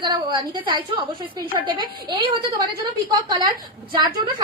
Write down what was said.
যারা নিতে চাইছো অবশ্যই স্ক্রিনশট দেবে। এই হচ্ছে তোমাদের জন্য পিকক কালার, যার জন্য।